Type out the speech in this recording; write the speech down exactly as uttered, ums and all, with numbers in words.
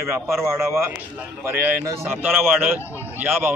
व्यापार वाढावा, पर्यायानं सातारा वाढ या भावना.